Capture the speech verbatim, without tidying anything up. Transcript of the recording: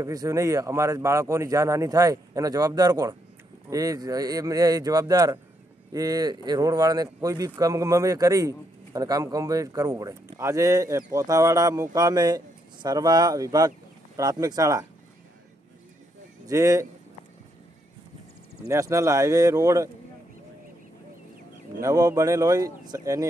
શકીશું નહીં. અમારે બાળકોની જાનહાનિ થાય એનો જવાબદાર કોણ? એ એ જવાબદાર એ એ રોડવાળાને કોઈ બી કામ ગમે કરી અને કામ કમ્પ્લીટ કરવું પડે. આજે પોથાવાડા મુકામે સર્વા વિભાગ પ્રાથમિક શાળા, જે national highway road નવો બનેલો હોય એની.